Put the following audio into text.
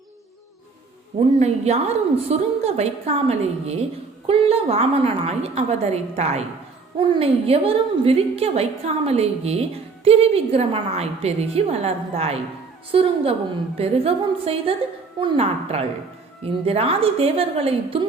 உன்னை யாரும் சுருங்க வைக்காமலேயே குள்ள வாமனனாய் அவதரித்தாய். உன்னை எவரும் விரிக்க வைக்காமலேயே திரிவிக்கிரமனாய் பெருகி வளர்ந்தாய். சுருங்கவும் பெருகவும் செய்தது உன்னாற்றல். இந்திராதி தேவர்களை.